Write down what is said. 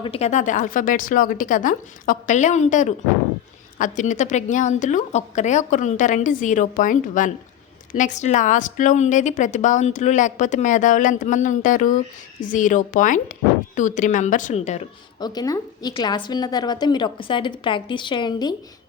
ఒకటి కదా, అదే ఆల్ఫాబెట్స్లో ఒకటి కదా, ఒక్కళ్ళే ఉంటారు. అత్యున్నత ప్రజ్ఞావంతులు ఒక్కరే ఒక్కరు ఉంటారండి, 0.1. నెక్స్ట్ లాస్ట్లో ఉండేది ప్రతిభావంతులు లేకపోతే మేధావులు ఎంతమంది ఉంటారు? 0.23 మెంబర్స్ ఉంటారు. ఓకేనా? ఈ క్లాస్ విన్న తర్వాత మీరు ఒక్కసారి ఇది ప్రాక్టీస్ చేయండి.